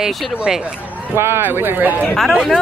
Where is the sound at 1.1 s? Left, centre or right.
Right.